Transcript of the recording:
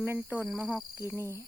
แม่นต้นมะฮอกกินี